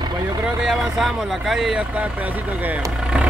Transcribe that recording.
Pues yo creo que ya avanzamos, la calle ya está el pedacito que...